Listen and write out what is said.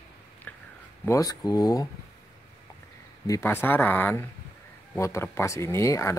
Bosku, di pasaran Waterpas ini ada